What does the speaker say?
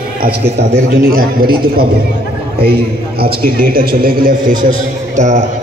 আজকে তাদের জন্য একবারই তো পাবো। এই আজকে ডেটা চলে গেলে ফ্রেশার্সটা।